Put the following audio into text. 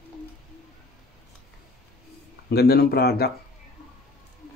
Ang ganda ng product.